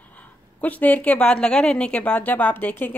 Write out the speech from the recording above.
कुछ देर के बाद लगा रहने के बाद जब आप देखें कि